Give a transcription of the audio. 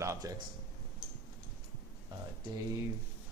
Objects. Dave.